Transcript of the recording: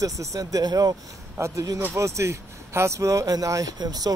Sister Cynthia Hill at the University Hospital, and I am so